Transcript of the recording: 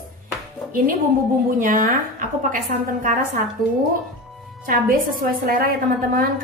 Ini bumbu-bumbunya, aku pakai santan kara 1, cabai sesuai selera ya teman-teman.